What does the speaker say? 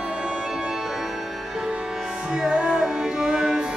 Siento el